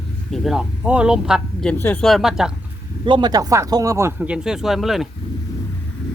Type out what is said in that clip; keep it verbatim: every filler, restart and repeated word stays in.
นี่พี่น้องโอ้ลมพัดเย็นสวยๆมาจาก ลมมาจากฟากทงครับผมเย็นสวยๆมาเลยนี่